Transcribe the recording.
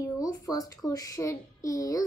First question is,